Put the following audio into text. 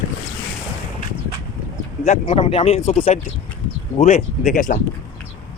যাক, মোটামুটি আমি চতুর সাইড ঘুরে দেখে আসলাম।